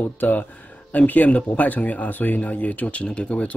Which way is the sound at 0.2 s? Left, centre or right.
Left.